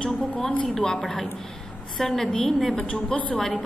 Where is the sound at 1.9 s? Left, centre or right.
Centre.